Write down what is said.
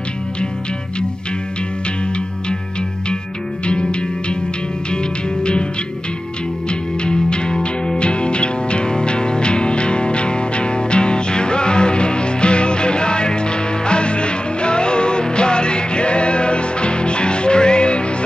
She runs through the night as if nobody cares. She screams.